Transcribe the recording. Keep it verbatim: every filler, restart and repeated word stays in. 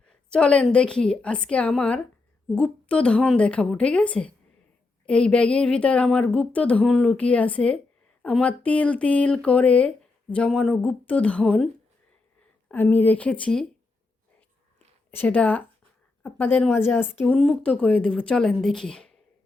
চলেন দেখি, আজকে আমার গুপ্তধন দেখাবো, ঠিক আছে? এই ব্যাগের ভিতর আমার গুপ্তধন লুকিয়ে আছে। আমার তিল তিল করে জমানো গুপ্তধন আমি রেখেছি, সেটা আপনাদের মাঝে আজকে উন্মুক্ত করে দেব। চলেন দেখি।